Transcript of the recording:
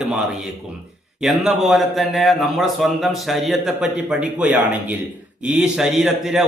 മാറിയേക്കും. എന്ന പോലെ തന്നെ നമ്മുടെ സ്വന്തം ശരീരത്തെപ്പറ്റി പഠിക്കുകയാണെങ്കിൽ ഈ ശരീരത്തിലെ